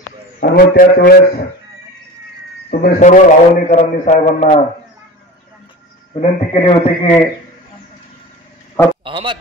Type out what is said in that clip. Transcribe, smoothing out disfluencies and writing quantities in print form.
आणि मग त्याच वेळेस तुम्ही सर्व भावनीकरांनी साहेबांना विनंती केली होती की. अहमद.